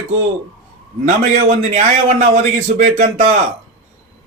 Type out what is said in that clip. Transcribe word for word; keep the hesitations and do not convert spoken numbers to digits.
ನಮಗೆ ಒಂದು ನ್ಯಾಯವನ್ನ ಒದಗಿಸಬೇಕಂತ.